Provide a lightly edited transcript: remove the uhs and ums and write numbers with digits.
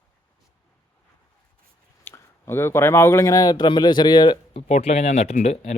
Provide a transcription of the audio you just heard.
നമുക്ക് കുറേ മാവുകളിങ്ങനെ ഡ്രമ്മിൽ ചെറിയ പോട്ടിലൊക്കെ ഞാൻ നട്ടിട്ടുണ്ട്. അതിന്.